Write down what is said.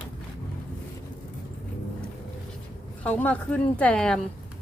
เขามาขึ้นแจม